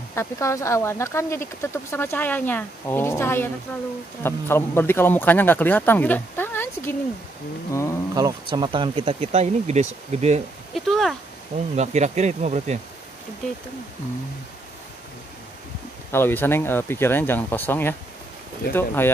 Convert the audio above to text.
Tapi kalau soal warna kan jadi ketutup sama cahayanya. Oh. Jadi cahayanya terlalu terang. Kalau berarti kalau mukanya nggak kelihatan gitu? Enggak, tangan segini nih. Oh. Kalau sama tangan kita ini gede gede. Itulah. Oh, nggak kira-kira itu mah berarti ya. Gede itu mah. Kalau bisa Neng, pikirannya jangan kosong ya. Itu kayak.